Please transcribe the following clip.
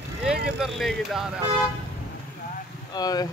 ये किधर लेके जा रहे हैं आप?